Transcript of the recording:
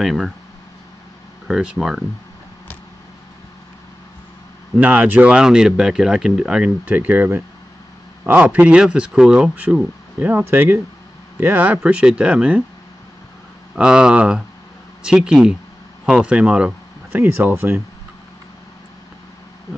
Famer. Curtis Martin. Nah, Joe, I don't need a Beckett. I can take care of it. Oh, PDF is cool though. Shoot. Yeah, I'll take it. Yeah, I appreciate that, man. Tiki Hall of Fame auto. I think he's Hall of Fame.